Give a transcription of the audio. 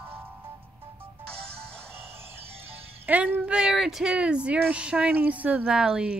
And there it is, your shiny Silvally.